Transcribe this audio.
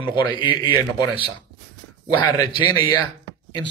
Iyay noqonaysaa. Waxaan rajaynayaa in.